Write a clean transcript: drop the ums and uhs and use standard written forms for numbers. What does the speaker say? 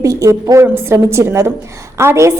എപ്പോഴും ശ്രമിച്ചിരുന്നതും. അതേ.